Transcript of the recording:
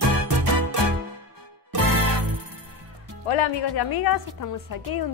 Hola amigos y amigas, estamos aquí un